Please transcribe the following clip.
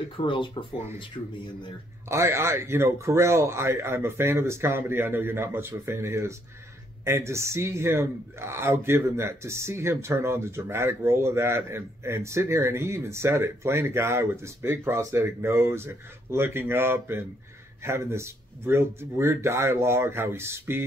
Carell's performance drew me in there. You know, Carell, I'm a fan of his comedy. I know you're not much of a fan of his. And to see him, I'll give him that. To see him turn on the dramatic role of that and sit here, and he even said it, playing a guy with this big prosthetic nose and looking up and having this real weird dialogue, how he speaks.